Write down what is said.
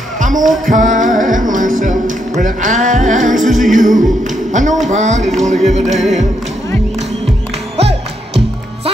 I'm gonna carve myself with the ashes of you, and nobody's gonna give a damn. Hey!